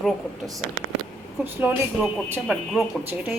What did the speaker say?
Grow করতেছে, খুব slowly grow করছে, বাট গ্রো করছে, এটাই।